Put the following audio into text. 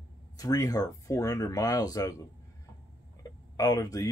300 or 400 miles out of the